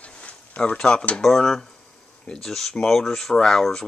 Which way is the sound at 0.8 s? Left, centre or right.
Centre.